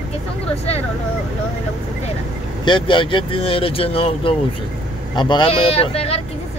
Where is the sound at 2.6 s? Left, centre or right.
Left.